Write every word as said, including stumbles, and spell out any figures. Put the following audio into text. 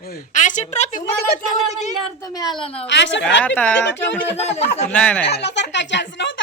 अशी ट्रॉफिक मध्ये गुंतली होती की तुम्ही आला ना. काय अशी ट्रॉफिक आता? मध्ये गुंतली होती की नाही नाही सारखा चान्स नव्हता.